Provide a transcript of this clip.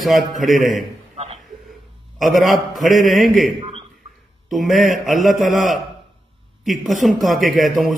साथ खड़े रहें। अगर आप खड़े रहेंगे तो मैं अल्लाह ताला की कसम खा के कहता हूं।